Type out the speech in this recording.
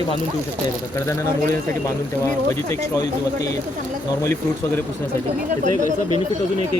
बांधून ठेवू शकता. हे बघा, कडधान्यांना मोड येण्यासाठी बांधून ठेवा. भजीचा एक स्ट्रॉ यूज होते, नॉर्मली फ्रुट्स वगैरे पुसण्यासाठी. याचा बेनिफिट अजून एक आहे.